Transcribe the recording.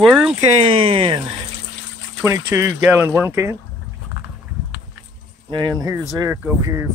Worm can, 22-gallon worm can. And here's Eric over here.